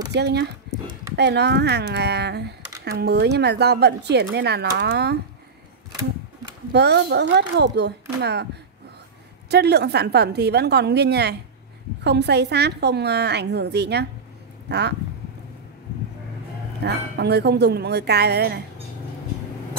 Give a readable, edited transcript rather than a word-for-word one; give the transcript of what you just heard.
Chiếc nhá. Đây nó hàng mới nhưng mà do vận chuyển nên là nó vỡ hết hộp rồi, nhưng mà chất lượng sản phẩm thì vẫn còn nguyên như này, không xây sát, không ảnh hưởng gì nhá. Đó. Đó, mọi người không dùng thì mọi người cài vào đây này.